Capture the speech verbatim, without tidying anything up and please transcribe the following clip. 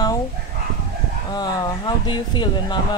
Uh, how do you feel when Mama